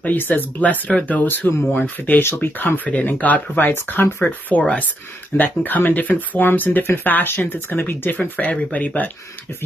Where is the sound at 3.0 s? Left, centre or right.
Left.